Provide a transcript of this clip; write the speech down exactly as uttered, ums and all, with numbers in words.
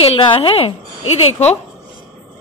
खेल रहा है, ये देखो।